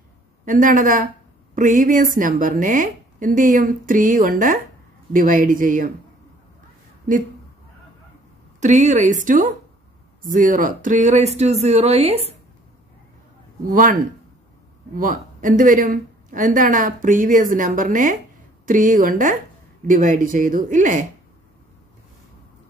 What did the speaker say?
എന്താണത്? പ്രീവിയസ് നമ്പറിനെ എന്ത് ചെയ്യും? 3 കൊണ്ട് ഡിവൈഡ് ചെയ്യും. ഇനി 3 raise to 0. 3 raise to 0 is 1. എന്ത് വരും? എന്താണ്? പ്രീവിയസ് നമ്പറിനെ 3 കൊണ്ട് ഡിവൈഡ് ചെയ്തു, ഇല്ലേ?